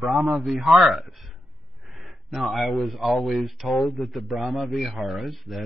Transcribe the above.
Brahmaviharas. Now, I was always told that the Brahmaviharas, that